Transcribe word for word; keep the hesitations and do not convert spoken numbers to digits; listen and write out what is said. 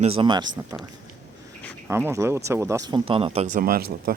Не замерз, напевно. А можливо, це вода з фонтана так замерзла, та?